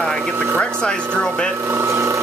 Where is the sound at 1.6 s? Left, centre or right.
Right.